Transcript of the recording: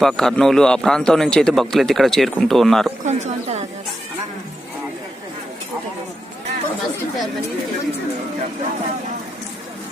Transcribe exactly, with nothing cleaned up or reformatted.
కర్నూలు ఆ ప్రాంతం నుంచి అయితే భక్తులు అయితే ఇక్కడ చేరుకుంటూ ఉన్నారు.